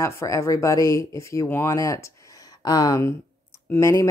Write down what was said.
For everybody if you want it. Many,